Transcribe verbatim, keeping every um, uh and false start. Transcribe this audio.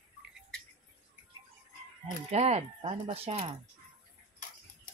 My God, paano ba siya?